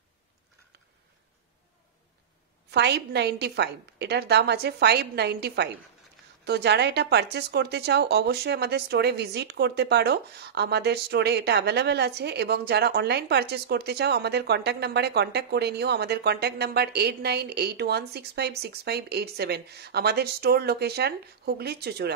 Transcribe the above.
595, এটার দাম আছে 595। তো যারা এটা পারচেস করতে চাও, অবশ্যই আমাদের স্টোরে ভিজিট করতে পারো। আমাদের স্টোরে এটা অ্যাভেলেবেল আছে। এবং যারা অনলাইন পারচেস করতে চাও, আমাদের কন্ট্যাক্ট নাম্বারে কন্ট্যাক্ট করে নিও। আমাদের কন্ট্যাক্ট নাম্বার 8981656587। আমাদের স্টোর লোকেশন হুগলির চুঁচুড়া।